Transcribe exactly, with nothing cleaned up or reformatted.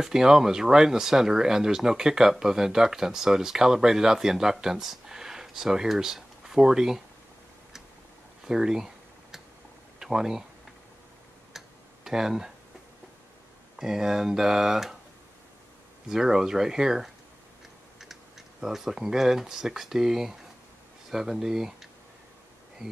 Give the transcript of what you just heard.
fifty ohm is right in the center, and there's no kick up of inductance, so it has calibrated out the inductance. So here's forty, thirty, twenty, ten, and uh, zero is right here. So that's looking good. sixty, seventy,